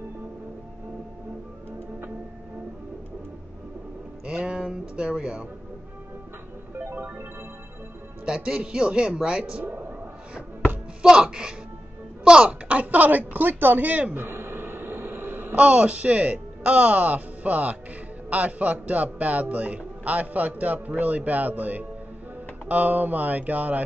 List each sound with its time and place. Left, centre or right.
4.3 s a sound: centre
6.8 s music: right
8.3 s speech: centre
11.0 s a man's voice: centre
14.2 s a sound: right
15.6 s a man's voice: right